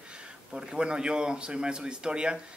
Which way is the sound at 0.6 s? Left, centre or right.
Centre.